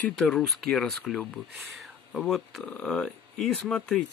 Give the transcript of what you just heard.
Это русские расхлебы. Вот, и смотрите.